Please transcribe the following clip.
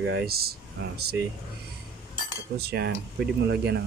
Guys. Oh, see? Tapos yan, pwede mo lagyan ng